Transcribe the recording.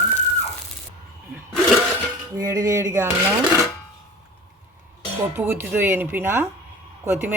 వేడి వేడిగా అన్నం, పప్పు గుత్తితో ఎనిపిన కొత్తిమీర.